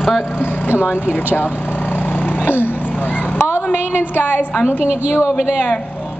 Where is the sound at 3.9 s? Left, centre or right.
Left.